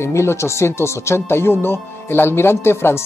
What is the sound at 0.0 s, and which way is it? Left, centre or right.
Speech, left.